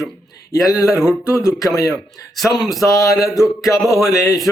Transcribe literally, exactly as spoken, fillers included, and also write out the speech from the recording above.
ಎಲ್ಲರ ಹುಟ್ಟು ದುಃಖಮಯ. ಸಂಸಾರ ದುಃಖ ಬಹುಲೇಶು.